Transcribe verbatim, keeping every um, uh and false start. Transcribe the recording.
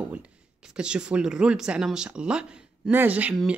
كيف كتشوفوا ال roule بتاعنا ما شاء الله ناجح.